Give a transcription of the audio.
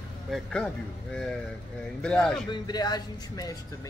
É câmbio, embreagem. Câmbio, embreagem a gente mexe também.